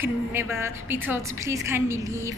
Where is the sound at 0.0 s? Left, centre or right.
Centre.